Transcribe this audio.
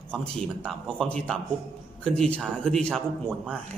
ความถี่มันต่ำพอความถี่ต่ำปุ๊บเคลื่อนที่ช้าเคลื่อนที่ช้าปุ๊บมวลมากไง